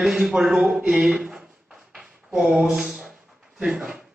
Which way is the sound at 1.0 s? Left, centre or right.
Centre.